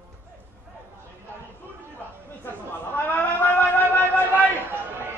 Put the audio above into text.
Vai, vai, vai, vai, vai, vai, vai, vai!